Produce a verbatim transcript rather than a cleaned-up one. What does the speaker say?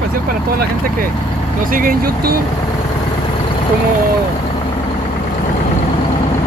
Especial para toda la gente que nos sigue en YouTube, como.